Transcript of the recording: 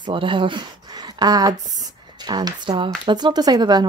A lot of ads and stuff. That's not to say that they're